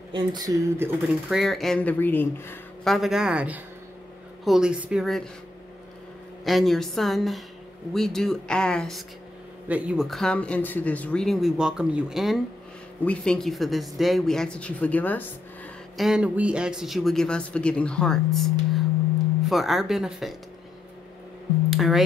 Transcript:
Into the opening prayer and the reading. Father God, Holy Spirit, and your Son, we do ask that you would come into this reading. We welcome you in. We thank you for this day. We ask that you forgive us, and we ask that you would give us forgiving hearts for our benefit. All right.